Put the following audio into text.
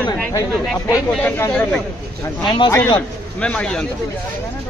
Thank you. अब कोई question का आंसर नहीं। मैम आइए अंदर।